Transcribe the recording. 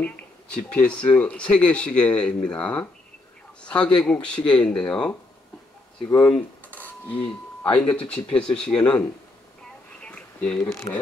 GPS 세계 시계입니다. 4개국 시계인데요. 지금 이 아이네트 GPS 시계는 이렇게.